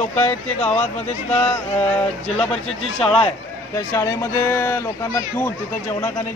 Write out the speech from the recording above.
लोक आहेत ते गावामध्ये सुद्धा जिल्हा परिषदची शाळा आहे, त्या शाळेमध्ये लोकांना ठेवून तिथं जेवणाखाण्याची.